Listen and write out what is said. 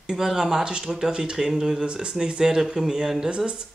Überdramatisch, drückt auf die Tränendrüse, es ist nicht sehr deprimierend, es ist